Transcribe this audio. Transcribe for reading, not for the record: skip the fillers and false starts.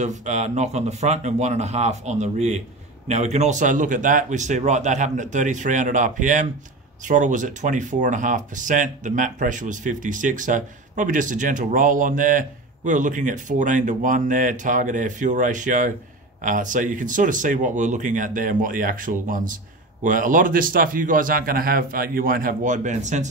Of knock on the front and 1.5 on the rear. Now we can also look at that. We see, right, that happened at 3,300 RPM. Throttle was at 24.5%. The map pressure was 56. So probably just a gentle roll on there. We were looking at 14 to 1 there, target air fuel ratio. So you can sort of see what we're looking at there and what the actual ones were. A lot of this stuff you guys aren't going to have, you won't have wideband sensors.